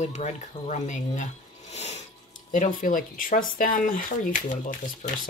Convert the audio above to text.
Breadcrumbing. They don't feel like you trust them. How are you feeling about this person?